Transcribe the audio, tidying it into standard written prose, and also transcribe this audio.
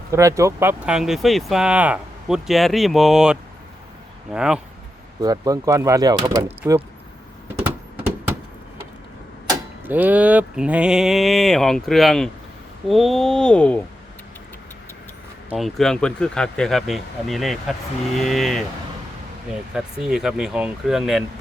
กระจกปรับข้างด้วยไฟฟ้ากุญแจรีโมท เอาเปิดเบิ่งก่อนว่าแล้วครับบัดนี้ปึ๊บ เดิบนี่ห้องเครื่อง โอ้ ห้องเครื่องเพิ่นคือคักแต่ครับนี่ อันนี้เลขคัดซี เลขคัดซีครับนี่ห้องเครื่องแน่น